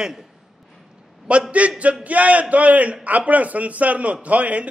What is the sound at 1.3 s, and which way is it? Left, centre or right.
A man's voice, right.